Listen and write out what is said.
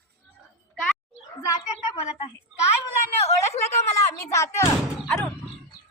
काय जाते आता बोलत आहे. काय मुलांना ओळखलं का मला? मी जाते अरुण.